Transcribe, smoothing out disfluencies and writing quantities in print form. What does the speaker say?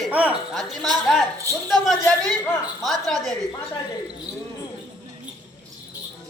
யார் தெரியுமா? யார்? குந்தம்மா தேவி, மாத்ரா தேவி. மாதா தேவி.